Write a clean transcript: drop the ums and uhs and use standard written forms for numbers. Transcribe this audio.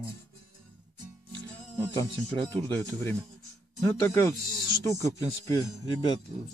Ну, там температуру дает и время. Ну, это такая вот штука, в принципе, ребят.